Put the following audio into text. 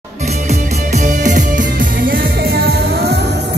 안녕하세요.